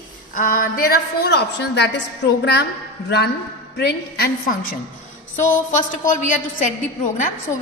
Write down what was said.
There are four options, that is program, run, print and function. So first of all, we have to set the program. So